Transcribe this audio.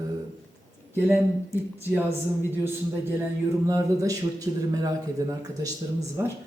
Gelen ilk cihazın videosunda gelen yorumlarda da Short Killer'ı merak eden arkadaşlarımız var.